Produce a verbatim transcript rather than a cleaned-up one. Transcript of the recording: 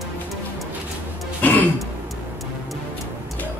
Yeah,